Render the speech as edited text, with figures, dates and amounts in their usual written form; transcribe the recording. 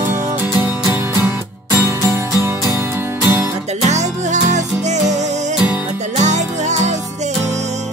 またライブハウスで、またライブハウスで。